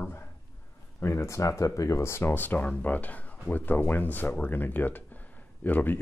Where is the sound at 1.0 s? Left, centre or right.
Left.